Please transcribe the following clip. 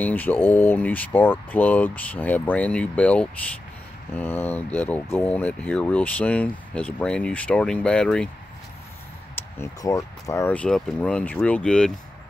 Changed the oil, new spark plugs. I have brand new belts that'll go on it here real soon. Has a brand new starting battery. And cart fires up and runs real good.